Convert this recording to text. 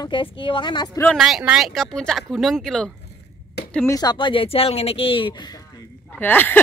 Guys, ki wonge Mas Bro naik-naik ke puncak gunung ki lho. Demi sapa jajal ngene iki.